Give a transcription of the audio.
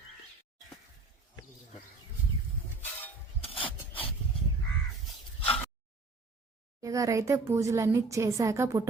అయ్యగారు అయితే పూజలన్నీ చేశాక పుట్ట.